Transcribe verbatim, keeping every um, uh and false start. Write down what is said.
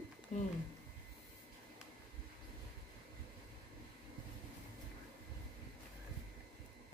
Ừ.